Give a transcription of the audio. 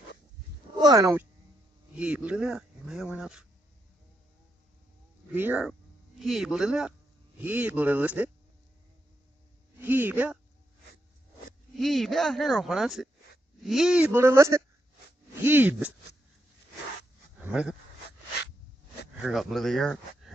Here.